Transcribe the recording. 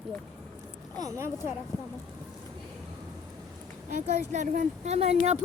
Yok. Ama bu tarafta mı? Arkadaşlar, ben hemen yapıp.